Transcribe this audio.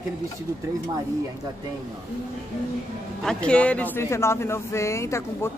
Aquele vestido Três Maria, ainda tem, ó. Aquele de R$ 39,90 com botão.